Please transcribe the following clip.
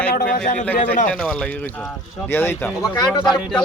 ফ্যামিলির লাগি চাইরটা নেওয়ার লাগি কইছো। দিয়া যাইতাম।